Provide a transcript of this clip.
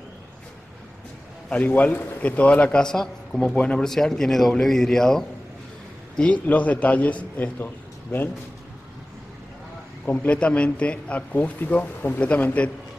Al igual que toda la casa, como pueden apreciar, tiene doble vidriado y los detalles estos, ¿ven? Completamente acústico, completamente.